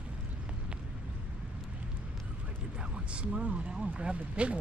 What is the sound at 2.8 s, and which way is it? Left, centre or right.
Speech, right.